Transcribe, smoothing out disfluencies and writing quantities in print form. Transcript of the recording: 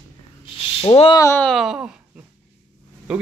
와!